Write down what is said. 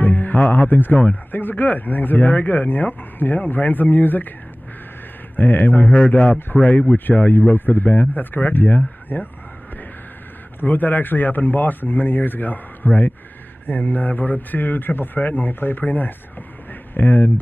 How things going? Things are good. Things are very good. Yeah. Writing some music. And we heard Pray, which you wrote for the band. That's correct. Yeah. Yeah. Wrote that actually up in Boston many years ago. Right. And I wrote it to Triple Threat, and we played pretty nice. And